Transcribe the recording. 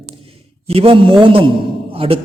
ഇവ മൂന്നും അടുത്ത.